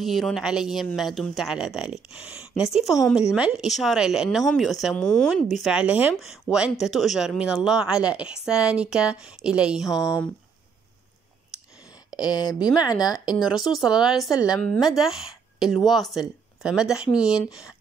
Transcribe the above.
عليهم ما دمت على ذلك. نسيفهم المل إشارة إلى أنهم يؤثمون بفعلهم، وأنت تؤجر من الله على إحسانك إليهم. بمعنى أن الرسول صلى الله عليه وسلم مدح الواصل، فمدح مين؟